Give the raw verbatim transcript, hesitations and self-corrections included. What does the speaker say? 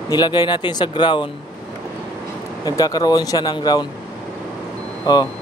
Nilagay natin sa ground, nagkakaroon siya ng ground. Oh.